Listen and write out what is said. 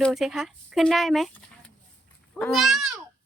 ดูสิคะ ขึ้นได้ไหม ได้